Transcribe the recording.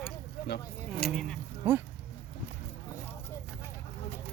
เนาะ โอ้ย